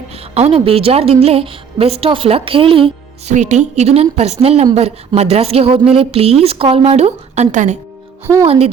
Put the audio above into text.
ಅವನು ಬೇಜಾರ್ದಿಂದಲೇ best of luck ಹೇಳಿ, "Sweety, ಇದು ನನ್ನ ಪರ್ಸ್ನಲ್ ನಂಬರ್, ಮದ್ರಾಸ್ಗೆ ಹೋದ್ಮೇಲೆ ಪ್ಲೀಸ್ ಕಾಲ್ ಮಾಡು" ಅಂತಾನೆ. ಹ್ಞೂ ಅಂದಿದ್ದ.